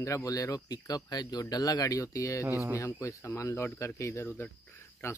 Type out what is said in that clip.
Mahindra Bolero pickup है, जो डल्ला गाड़ी होती है, जिसमें हम कोई सामान लोड करके इधर उधर।